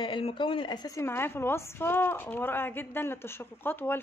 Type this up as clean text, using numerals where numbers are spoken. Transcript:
المكون الأساسي معايا في الوصفة هو رائع جدا للتشققات وهو.